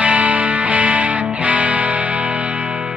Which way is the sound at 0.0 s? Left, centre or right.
Right.